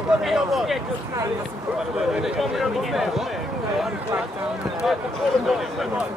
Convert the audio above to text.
Flag down there.